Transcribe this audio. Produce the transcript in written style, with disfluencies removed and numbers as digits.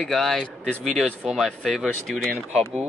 Hey guys, this video is for my favorite student Pabu.